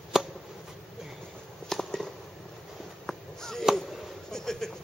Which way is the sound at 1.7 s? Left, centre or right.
Centre.